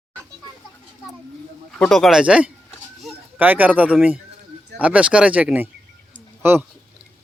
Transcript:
Photo काढायचा आहे. काय करता तुम्ही? अभ्यास करायचा आहे की नाही? हो.